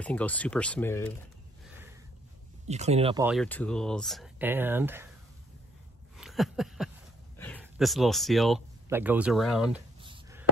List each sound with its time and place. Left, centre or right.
0.0 s speech: centre
1.7 s sniff: centre
2.6 s speech: centre
3.3 s speech: centre
6.1 s a sound: centre
7.3 s speech: centre
10.0 s a sound: centre